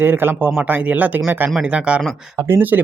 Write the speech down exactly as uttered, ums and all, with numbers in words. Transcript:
ஜெயிலுக்கெல்லாம் போக மாட்டான். இது எல்லாத்துக்குமே கண்மணி தான் காரணம் அப்படின்னு சொல்லி.